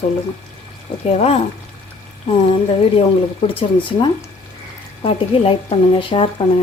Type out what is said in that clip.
சொல்லுங்கள். ஓகேவா? இந்த வீடியோ உங்களுக்கு பிடிச்சிருந்துச்சுன்னா பாட்டிக்கு லைக் பண்ணுங்கள், ஷேர் பண்ணுங்கள்.